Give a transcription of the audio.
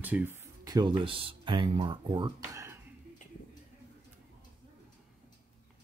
To kill this Angmar Orc.